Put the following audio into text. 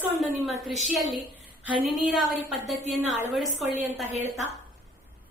ನಿಮ್ಮ ಕೃಷಿಯಲ್ಲಿ ಹನಿ ನೀರಾವರಿ ಪದ್ಧತಿಯನ್ನ ಅಳವಡಿಸ್ಕೊಳ್ಳಿ ಅಂತ ಹೇಳ್ತಾ.